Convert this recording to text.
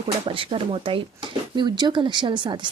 కూడా పరిష్కారం అవుతాయి. మీ ఉద్యోగ లక్ష్యాలు సాధిస్తారు.